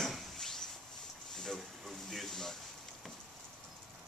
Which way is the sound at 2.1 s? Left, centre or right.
Centre.